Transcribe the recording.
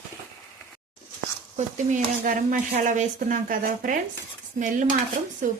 కొత్తిమీర, గరం మసాలా వేసుకున్నాం కదా ఫ్రెండ్స్, స్మెల్ మాత్రం సూపర్.